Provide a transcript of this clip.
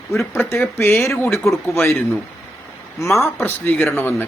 ഒരു പ്രത്യേക പേര് കൂടി കൊടുക്കുമായിരുന്നു, മാ പ്രസിദ്ധീകരണമെന്ന്.